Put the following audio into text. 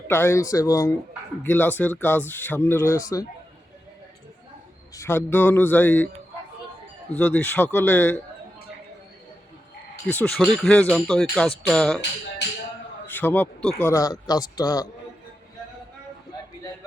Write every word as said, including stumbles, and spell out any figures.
Tiles এবং গ্লাসের কাজ সামনে রয়েছে। সাধ্য অনুযায়ী যদি সকলে কিছু শরিক হয়ে যান, তো এই কাজটা সমাপ্ত করা কাজটা।